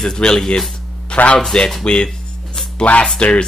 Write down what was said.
Really is Proud Zet with blasters.